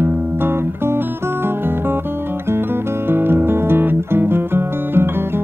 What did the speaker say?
(no speech)